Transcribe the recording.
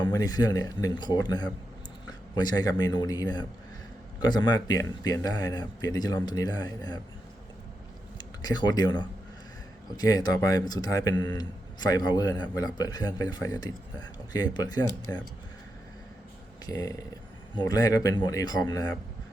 ไว้ในเครื่องเนี่ยหนึ่งโค้ดนะครับ ไว้ใช้กับเมนูนี้นะครับ ก็สามารถเปลี่ยนได้นะครับ เปลี่ยน digital ROM ตัวนี้ได้นะครับ แค่โค้ดเดียวเนาะโอเค ต่อไปสุดท้ายเป็นไฟ power นะครับ เวลาเปิดเครื่องก็จะไฟจะติดนะโอเค เปิดเครื่องนะครับ โอเค โหมดแรกก็เป็นโหมด ACOM นะครับ